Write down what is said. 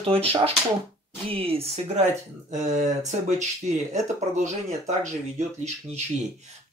Шашку и сыграть cb4, это продолжение также ведет лишь к ничьей.